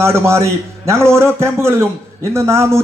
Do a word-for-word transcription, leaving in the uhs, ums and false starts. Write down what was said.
നാട് മാറി. ഞങ്ങൾ ഓരോ ക്യാമ്പുകളിലും ഇന്ന് നാനൂറ്റി.